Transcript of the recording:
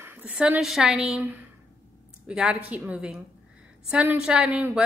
The sun is shining. We got to keep moving. Sun is shining,